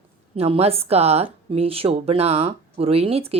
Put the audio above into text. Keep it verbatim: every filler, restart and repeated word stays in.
नमस्कार, मी शोभना, गृहिणीच.